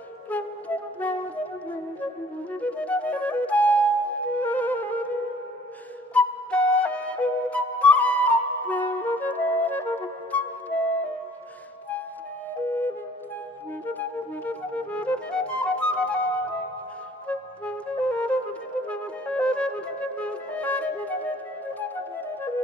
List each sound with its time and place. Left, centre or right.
0.3 s music: centre
2.5 s flute: centre
6.1 s flute: centre
13.8 s music: centre